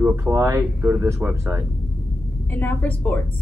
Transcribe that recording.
To apply, go to this website. And now for sports.